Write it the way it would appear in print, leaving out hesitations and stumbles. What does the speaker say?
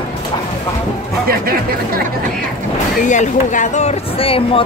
Y el jugador se